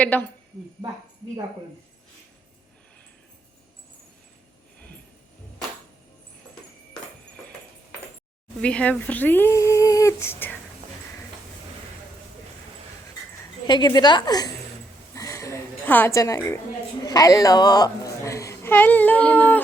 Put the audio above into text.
Get down. ಬಾ, ಬೀಗ ಹಾಕೊಳ್ಳೋಣ. We have reached. ಹೇಗಿದ್ದೀರಾ? ಹಾಂ, ಚೆನ್ನಾಗಿದೆ. Hello, hello.